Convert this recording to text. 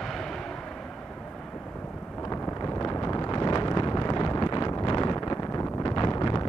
(no speech)